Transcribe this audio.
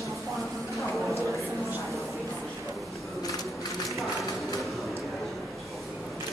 Ponovno.